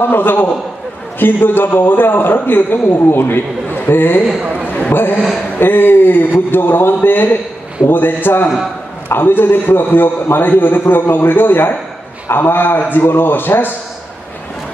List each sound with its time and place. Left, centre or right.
0.0 s a man's voice: left
4.3 s a man's voice: centre
4.6 s a sound: left
4.9 s a man's voice: left